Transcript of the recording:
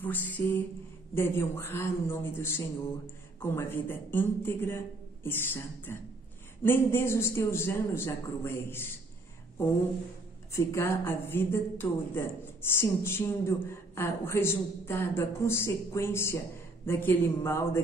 Você deve honrar o nome do Senhor com uma vida íntegra e santa. Nem des os teus anos a cruéis, ou ficar a vida toda sentindo o resultado, a consequência daquele mal,